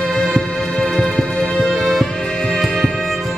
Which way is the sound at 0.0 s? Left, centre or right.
Centre.